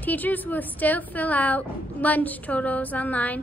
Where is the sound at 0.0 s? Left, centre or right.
Centre.